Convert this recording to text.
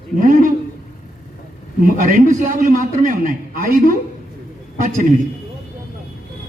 3 2 స్లాబులు మాత్రమే ఉన్నాయి, 5, 18.